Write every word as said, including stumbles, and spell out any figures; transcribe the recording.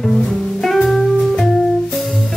(no speech)